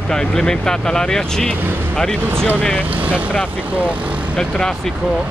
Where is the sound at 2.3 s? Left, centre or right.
Right.